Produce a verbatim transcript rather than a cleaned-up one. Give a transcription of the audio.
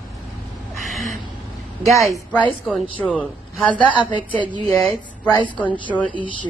Guys, price control. Has that affected you yet? Price control issue.